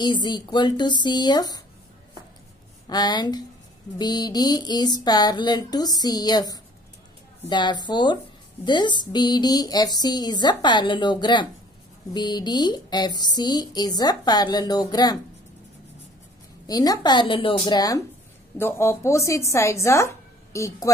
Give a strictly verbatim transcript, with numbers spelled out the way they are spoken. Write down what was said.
Is equal to C F and B D is parallel to C F. Therefore, this B D F C is a parallelogram. B D F C is a parallelogram. In a parallelogram, the opposite sides are equal.